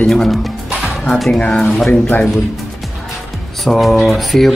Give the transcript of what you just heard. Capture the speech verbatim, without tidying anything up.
Yung ano, ating uh, marine plywood. So, see you.